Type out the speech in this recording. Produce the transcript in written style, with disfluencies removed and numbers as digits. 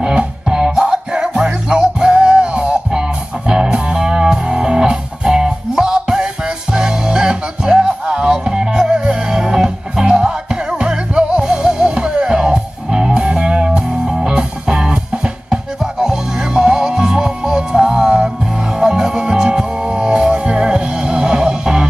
I can't raise no bell. My baby's sitting in the jailhouse. Hey, I can't raise no bell. If I could hold you in my arms just one more time, I'd never let you go again.